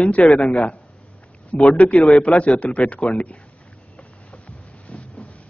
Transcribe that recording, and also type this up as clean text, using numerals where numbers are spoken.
విధంగా బొడ్డుకి ఇరువైపులా చేతులు పెట్టుకోండి.